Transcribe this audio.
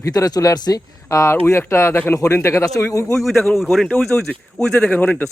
ভিতরে চলে আসছি। আর ওই একটা দেখেন হরিণ দেখা যাচ্ছে, ওই ওই ওই দেখেন ওই হরিণটা, ওই যে দেখেন হরিণটা।